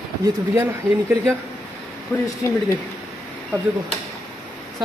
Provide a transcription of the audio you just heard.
ये टूट गया ना, ये निकल गया, पूरी हिस्ट्री मिट गई। अब देखो।